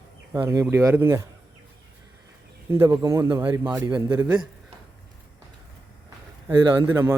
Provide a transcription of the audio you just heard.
பாருங்கள், இப்படி வருதுங்க. இந்த பக்கமும் இந்த மாதிரி மாடி வந்துடுது. அதில் வந்து நம்ம